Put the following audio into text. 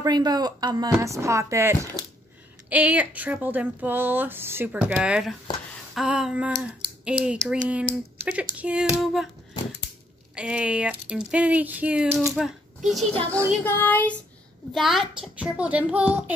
Rainbow Among Us Poppet, a triple dimple, super good. A green fidget cube, a infinity cube. BTW, guys, that triple dimple